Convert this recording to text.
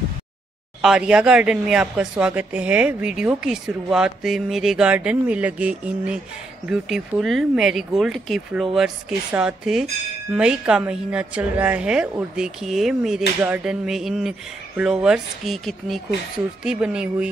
Arya garden में आपका स्वागत है। वीडियो की शुरुआत मेरे गार्डन में लगे इन ब्यूटीफुल मैरीगोल्ड के फ्लावर्स के साथ। मई का महीना चल रहा है और देखिए मेरे गार्डन में इन फ्लावर्स की कितनी खूबसूरती बनी हुई।